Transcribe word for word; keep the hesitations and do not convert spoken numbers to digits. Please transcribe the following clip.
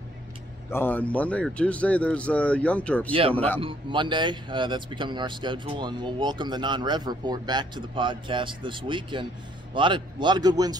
On Monday or Tuesday, there's uh, Young Terps coming yeah, Mo- out. Monday, uh, that's becoming our schedule, and we'll welcome the non-rev report back to the podcast this week. And a lot of, a lot of good wins.